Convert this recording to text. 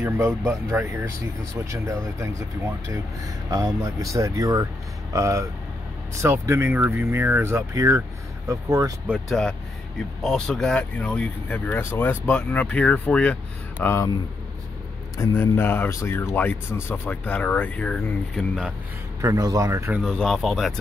Your mode buttons right here, so you can switch into other things if you want to. Like we said, your self-dimming rearview mirror is up here, of course, but you've also got, you know, you can have your SOS button up here for you. And then obviously your lights and stuff like that are right here, and you can turn those on or turn those off. All that's